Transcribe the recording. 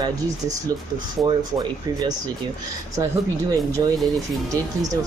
I'd used this look before for a previous video. So I hope you do enjoy it. If you did, please don't